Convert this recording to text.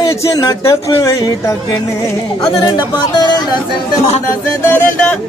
சின்ன டப்பு வை டக்குன்னு. அது ரெண்ட பாத்த ரெண்டா சென்ட வந்தா செதறண்டா.